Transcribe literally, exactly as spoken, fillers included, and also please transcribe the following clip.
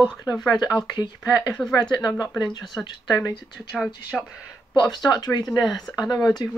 Book and I've read it, I'll keep it. If I've read it and I've not been interested, I just donate it to a charity shop. But I've started reading this and I already